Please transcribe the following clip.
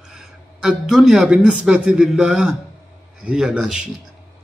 الدنيا بالنسبة لله هي لا شيء.